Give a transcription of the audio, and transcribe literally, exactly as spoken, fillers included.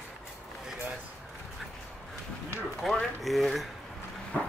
Hey guys. You recording? Yeah.